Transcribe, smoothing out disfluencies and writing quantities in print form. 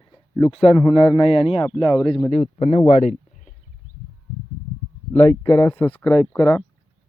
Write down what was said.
नुकसान होणार नाही आणि आपलं ॲव्हरेजमध्ये उत्पन्न वाढेल. लाईक करा, सबस्क्राईब करा.